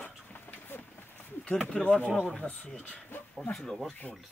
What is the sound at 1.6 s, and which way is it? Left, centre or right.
Speech, centre.